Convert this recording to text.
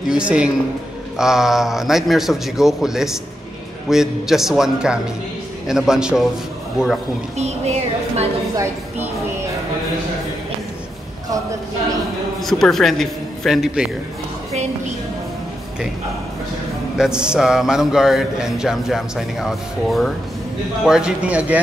Using Nightmares of Jigoku list with just one Kami and a bunch of Burakumin. Beware of Manong Guard. Beware. And Cult of Living. Super friendly player. Friendly. Okay. That's Manong Guard and Jam Jam signing out for War Jeepney again.